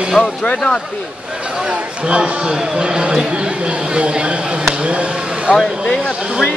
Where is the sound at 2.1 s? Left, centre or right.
Right.